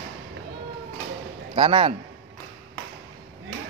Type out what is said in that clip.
Kanan.